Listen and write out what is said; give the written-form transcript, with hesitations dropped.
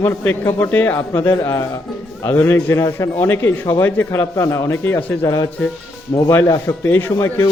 আমার প্রেক্ষাপটে আপনাদের আধুনিক জেনারেশন অনেকেই, সবাই যে খারাপ তা না, অনেকেই আছে যারা হচ্ছে মোবাইলে আসক্ত। এই সময় কেউ